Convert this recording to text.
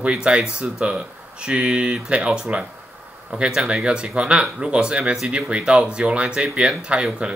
会再次的去 play out 出来。OK，这样的一个情况。那如果是 MACD 回到 zero line 这边，它有可能。